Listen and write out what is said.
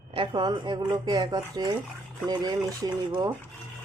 এখন এগুলোকে একত্রে নেড়ে মিশিয়ে নিব।